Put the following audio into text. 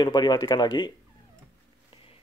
Jangan lupa dimatikan lagi.